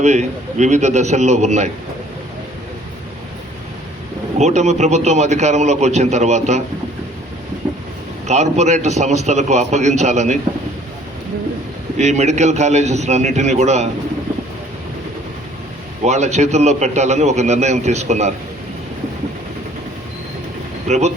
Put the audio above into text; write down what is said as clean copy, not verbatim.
వివిధ దశల్లో ఉన్నాయి. కూటమి ప్రభుత్వం అధికారంలోకి వచ్చిన తర్వాత కార్పొరేట్ సంస్థలకు అప్పగించాలని ఈ మెడికల్ కాలేజెస్ అన్నింటినీ కూడా వాళ్ళ చేతుల్లో పెట్టాలని ఒక నిర్ణయం తీసుకున్నారు. ప్రభుత్వ.